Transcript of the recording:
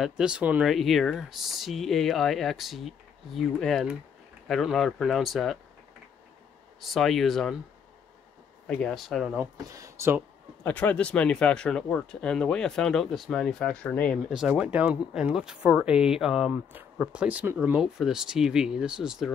This one right here, Caixun, I don't know how to pronounce that. Caixun, I guess, I don't know. So I tried this manufacturer and it worked. And the way I found out this manufacturer name is I went down and looked for a replacement remote for this TV. This is the